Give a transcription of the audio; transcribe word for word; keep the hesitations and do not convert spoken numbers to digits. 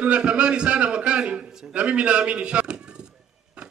Tunatamani sana mwakani, na mimi naamini.